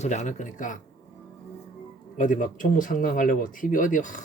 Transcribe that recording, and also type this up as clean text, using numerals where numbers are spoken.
소리 안 할 거니까 어디 막 종목 상담하려고 TV 어디.